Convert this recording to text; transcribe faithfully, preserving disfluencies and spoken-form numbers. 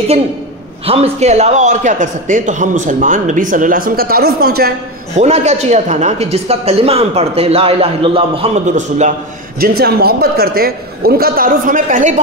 लेकिन हम इसके अलावा और क्या कर सकते हैं? तो हम मुसलमान नबी सल्लल्लाहु अलैहि वसल्लम का तारुफ पहुंचाएं। होना क्या चाहिए था ना कि जिसका कलिमा हम पढ़ते हैं ला इलाहा इल्लल्लाह मुहम्मदुर रसूलुल्लाह, जिनसे हम मोहब्बत करते हैं, उनका तारुफ हमें पहले ही।